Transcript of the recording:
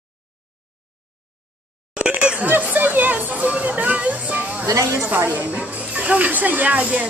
Just say yes, that's all he does. The name is partying. No, just say yeah again.